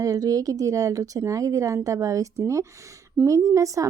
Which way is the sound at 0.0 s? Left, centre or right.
Right.